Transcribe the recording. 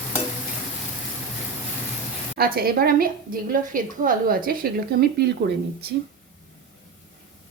আচ্ছা, এবার আমি যেগুলো সেদ্ধ আলু আছে সেগুলোকে আমি পিল করে নিচ্ছি।